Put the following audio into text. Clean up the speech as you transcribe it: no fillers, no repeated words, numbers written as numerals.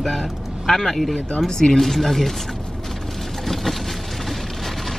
Bad. I'm not eating it though. I'm just eating these nuggets.